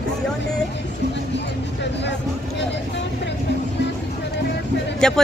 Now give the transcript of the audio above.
Ya.